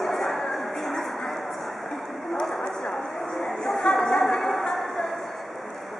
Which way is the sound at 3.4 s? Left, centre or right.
Centre.